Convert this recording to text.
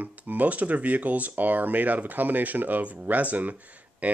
Most of their vehicles are made out of a combination of resin